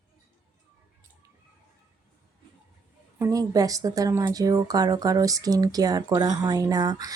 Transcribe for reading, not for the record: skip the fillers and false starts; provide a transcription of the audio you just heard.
অনেক ব্যস্ততার মাঝেও কারো কারো স্কিন কেয়ার করা হয় না।